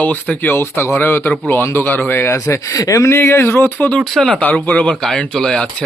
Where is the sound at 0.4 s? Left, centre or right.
Left.